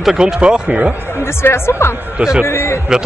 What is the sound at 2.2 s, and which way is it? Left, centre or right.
Speech, centre.